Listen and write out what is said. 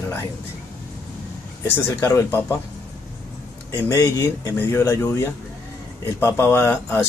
La gente. Este es el carro del Papa. En Medellín, en medio de la lluvia, el Papa va hacia